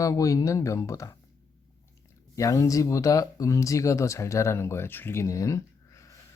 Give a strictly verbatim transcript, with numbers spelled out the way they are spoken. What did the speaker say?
있는 면보다. 양지보다 음지가 더 잘 자라는 거예요, 줄기는.